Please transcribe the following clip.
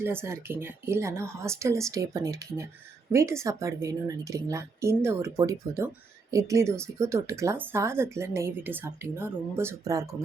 பேச்சுலர்ஸாக இருக்கீங்க, இல்லைன்னா ஹாஸ்டலில் ஸ்டே பண்ணியிருக்கீங்க, வீட்டு சாப்பாடு வேணும்னு நினைக்கிறீங்களா? இந்த ஒரு பொடி போதும். இட்லி தோசைக்கும் தொட்டுக்கலாம். சாதத்தில் நெய் விட்டு சாப்பிட்டிங்கன்னா ரொம்ப சூப்பராக இருக்குங்க.